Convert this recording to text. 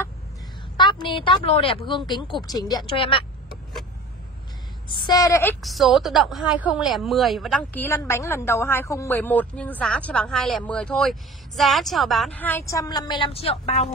Táp ni táp lô đẹp, gương kính cụp chỉnh điện cho em ạ. CDX số tự động 2010 và đăng ký lăn bánh lần đầu 2011 nhưng giá chỉ bằng 2010 thôi. Giá chào bán 255 triệu bao.